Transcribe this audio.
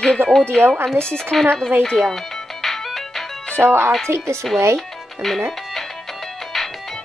Hear the audio, and this is coming out the radio. So I'll take this away a minute.